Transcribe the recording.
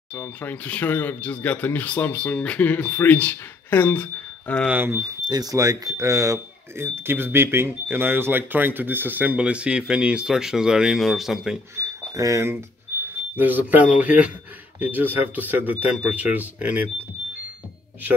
So I'm trying to show you, I've just got a new Samsung fridge, and it's like it keeps beeping, and I was like trying to disassemble and see if any instructions are in or something. And there's a panel here. You just have to set the temperatures and it shuts.